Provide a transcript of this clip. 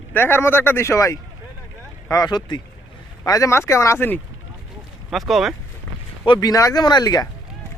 দেখার মতো একটা দৃশ্য ভাই। হ্যাঁ সত্যি। আর এই যে মাছ কেমন আসেনি? মাছ কম। হ্যাঁ, ওই বিনা লাগছে মনে হয় লিগা।